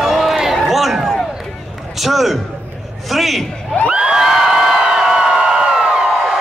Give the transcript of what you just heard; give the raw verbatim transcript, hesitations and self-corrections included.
One, two, three.